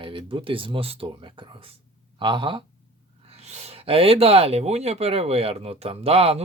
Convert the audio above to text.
Відбутись з мостом якраз. Ага. І далі, Вуньо перевернута. Да, ну.